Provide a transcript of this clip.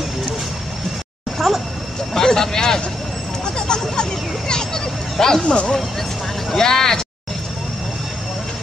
បាត់វាហើយទៅយ៉ា។